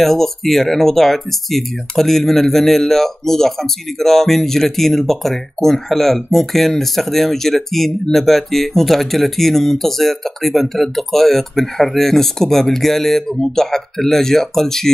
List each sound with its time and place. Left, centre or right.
0.0 s speech: centre